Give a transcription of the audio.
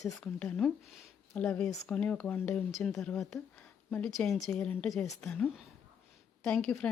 వేసేసుకుంటాను. అలా వేసుకొని ఒక 1 డే ఉంచిన తర్వాత మళ్ళీ చేంజ్ చేయాలంటే చేస్తాను. Thank you friends.